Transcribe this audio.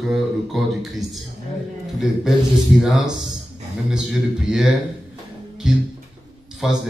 Le corps du Christ. Toutes les belles expériences, même les sujets de prière, qu'il fasse.